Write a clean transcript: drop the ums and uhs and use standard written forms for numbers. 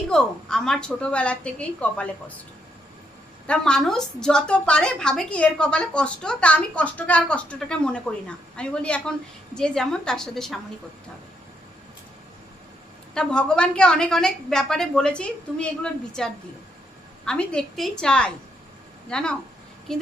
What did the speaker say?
গো, আমার ছোটোবেলার থেকেই কপালে কষ্ট। তা মানুষ যত পারে ভাবে কি এর কপালে কষ্ট, তা আমি কষ্টকে আর কষ্টটাকে মনে করি না। আমি বলি এখন যে যেমন তার সাথে সেমনই করতে হবে। তা ভগবানকে অনেক অনেক ব্যাপারে বলেছি, তুমি এগুলোর বিচার দিও, আমি দেখতেই চাই, জানো। কিন্তু।